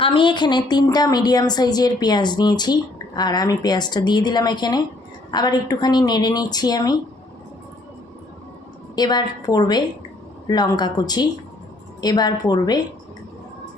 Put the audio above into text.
আমি এখানে 3টা মিডিয়াম সাইজের পেঁয়াজ নিয়েছি, আর আমি পেঁয়াজটা দিয়ে দিলাম এখানে। আবার একটুখানি নেড়ে নিচ্ছি আমি। এবার পড়বে লঙ্কা কুচি, এবার পড়বে।